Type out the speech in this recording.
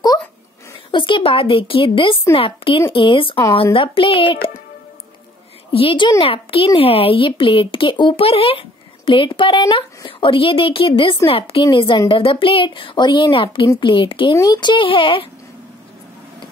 आपको। उसके बाद देखिए, this napkin is on the plate. ये जो नैपकिन है ये प्लेट के ऊपर है, प्लेट पर है ना। और ये देखिए, this napkin is under the plate, और ये नैपकिन प्लेट के नीचे है।